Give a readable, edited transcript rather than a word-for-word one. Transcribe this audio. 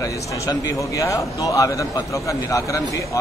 Registration भी हो गया है और 2 आवेदन पत्रों का निराकरण भी।